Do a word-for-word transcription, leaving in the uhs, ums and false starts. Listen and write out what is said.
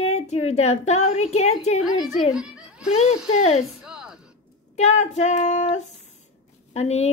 To the Barricade Princess Goddess อันนี้。